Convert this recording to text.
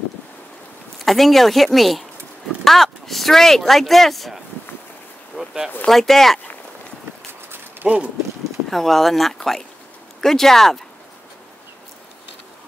I think it'll hit me. Up, straight, like this. Yeah. Throw it that way. Like that. Boom. Oh, well, not quite. Good job.